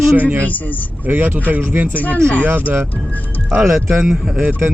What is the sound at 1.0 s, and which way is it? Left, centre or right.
Speech, right.